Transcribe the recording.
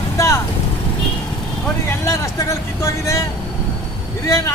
ನೋಡಿ, ಎಲ್ಲ ರಸ್ತೆಗಳು ಕಿತ್ತೋಗಿದೆ. ಹಿರಿಯ.